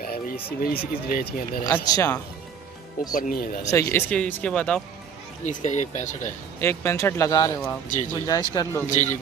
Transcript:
इस रेंज के अंदर है। अच्छा, ऊपर नहीं है ज़्यादा। सही। इसके बताओ। इसका 1.65 है। 1.65 लगा रहे हो आप? जी। गुंजाइश कर लो। जी।